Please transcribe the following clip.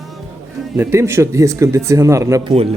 Не тим, що є кондиціонер напольний.